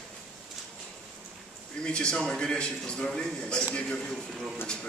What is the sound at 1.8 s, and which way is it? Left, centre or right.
A man's voice, centre.